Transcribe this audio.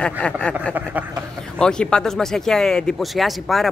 Όχι, πάντως μας έχει εντυπωσιάσει πάρα